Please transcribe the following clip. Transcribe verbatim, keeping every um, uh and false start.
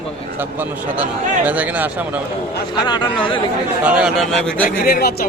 ছাপ্পান্ন সাতান্ন। বেচা কিনা আসা মোটামুটি সাড়ে আটান্ন হলে বিক্রি। সাড়ে আটান্নের ভিতরে।